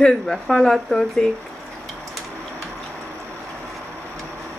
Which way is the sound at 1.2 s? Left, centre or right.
Centre.